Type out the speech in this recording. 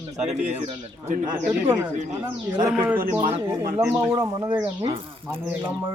సరే, మీరు ఎల్లమ్మ కూడా మనదే కానీ ఎల్లమ్మ.